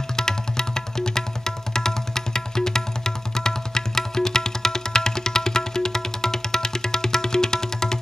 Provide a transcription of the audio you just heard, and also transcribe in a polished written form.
(no speech)